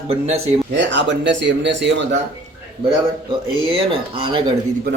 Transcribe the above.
બંને સેમ હે, આ બંને સેમ ને સેમ હતા, બરાબર? તો એ ને આને ગણતી હતી પણ.